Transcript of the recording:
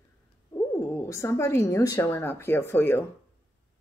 Ooh, somebody new showing up here for you.